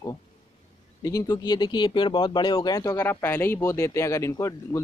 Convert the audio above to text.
को। लेकिन क्योंकि ये देखिए ये पेड़ बहुत बड़े हो गए हैं, तो अगर आप पहले ही बो देते हैं अगर इनको।